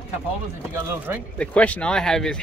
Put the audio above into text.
Cup holders if you got a little drink. The question I have is,